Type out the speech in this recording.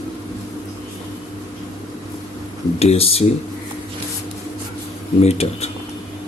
Decimetre.